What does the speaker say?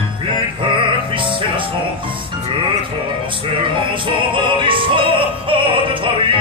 Plus de cris s'élaçant, le torrent s'élance au bord du champ de.